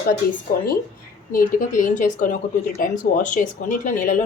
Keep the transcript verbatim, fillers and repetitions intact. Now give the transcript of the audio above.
తీసుకొని నీట్గా క్లీన్ చేసుకొని ఒక two three times wash చేసుకొని ఇట్లా నీళ్ళలో.